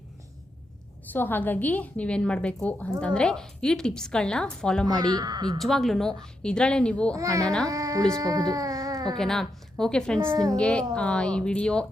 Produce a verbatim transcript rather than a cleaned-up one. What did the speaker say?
So ಹಾಗಾಗಿ ನೀವೇನು ಮಾಡಬೇಕು ಅಂತಂದರೆ ಈ ಟಿಪ್ಸ್ಗಳನ್ನ ಫಾಲೋ ಮಾಡಿ. ನಿಜವಾಗ್ಲೂ ಇದರಲ್ಲೇ ನೀವು ಹಣನ ಉಳಿಸಬಹುದು, ಓಕೆನಾ? ಓಕೆ ಫ್ರೆಂಡ್ಸ್, ನಿಮಗೆ ಈ ವಿಡಿಯೋ.